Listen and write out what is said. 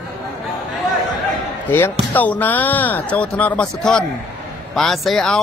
ទៀងទៅណាចូលថ្នាក់របស់សុធនប៉ាសេឲ្យ។